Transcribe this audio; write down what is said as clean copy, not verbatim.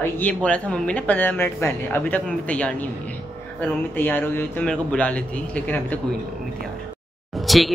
ये बोला था मम्मी ने 15 मिनट पहले, अभी तक मम्मी तैयार नहीं हुई है। अगर मम्मी तैयार हो गई तो मेरे को बुला लेती, लेकिन अभी तक हुई नहीं मम्मी तैयार। 6 के।